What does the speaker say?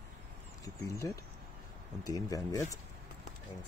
Gebildet und den werden wir jetzt.